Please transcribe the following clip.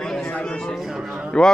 You're welcome.